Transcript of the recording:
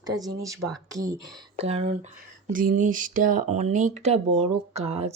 জিনিস বাকি, কারণ জিনিসটা অনেকটা বড় কাজ।